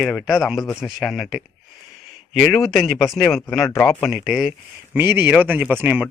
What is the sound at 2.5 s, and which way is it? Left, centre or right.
A man's voice, centre.